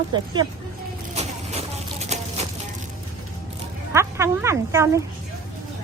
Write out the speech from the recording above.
มะเขือเจี๊ยบ ผักตังนั้นเจ้านี่